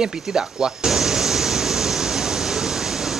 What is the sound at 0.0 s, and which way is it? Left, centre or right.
Speech, centre.